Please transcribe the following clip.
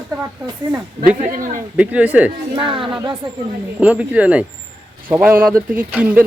পারতেছি না। বিক্রি হয়েছে? না না, বেচা কিনি নেই। কোনো বিক্রি হয় নাই। সবাই ওনাদের থেকে কিনবেন।